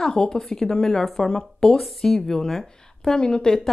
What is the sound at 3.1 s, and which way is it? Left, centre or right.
Speech, centre.